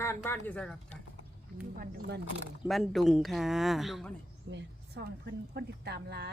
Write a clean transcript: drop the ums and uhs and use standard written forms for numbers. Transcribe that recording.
บ้านอยู่ไสครับอาจารย์ อยู่บ้านดุง บ้านดิน บ้านดุงค่ะ ลงเขานี่ แม่ ช่องเพิ่นคนติดตามหลาย